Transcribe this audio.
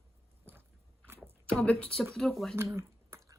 아, 맥주 진짜 부드럽고 맛있네.